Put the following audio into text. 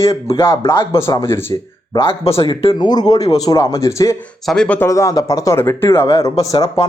Mega black Bastar அமைஞ்சிருச்சு. Black Bastar hit 100 கோடி வசூலாக அமைஞ்சிருச்சு. சமீபத்தில் தான் அந்த படத்தோட வெற்றி விழாவை ரொம்ப சிறப்பான